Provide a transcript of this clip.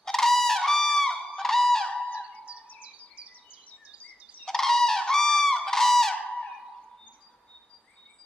(no speech)